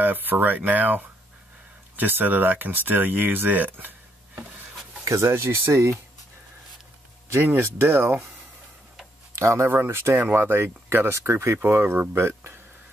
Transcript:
For right now, just so that I can still use it. Because as you see, Geniusdell, I'll never understand why they gotta screw people over, but